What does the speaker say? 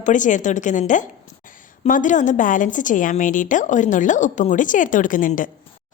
പൊടി ചേർത്ത് കൊടുക്കുന്നുണ്ട്. മധുരം ഒന്ന് ബാലൻസ് ചെയ്യാൻ വേണ്ടിയിട്ട് ഒരു നുള്ളു ഉപ്പും കൂടി ചേർത്ത് കൊടുക്കുന്നുണ്ട്.